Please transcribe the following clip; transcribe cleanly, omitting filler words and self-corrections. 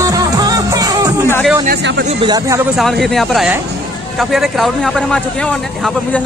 आगे और नेक्स्ट यहाँ पर बाजार में यहाँ पर कोई सामान खरीदने यहाँ पर आया है। काफी ज्यादा क्राउड में यहाँ पर हम आ चुके हैं और यहाँ पर मुझे।